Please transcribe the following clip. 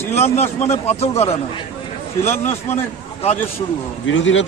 শিলান্যাস মানে পাথর গাড়া না, শিলান্যাস মানে কাজের শুরু হওয়া। বিরোধীরা।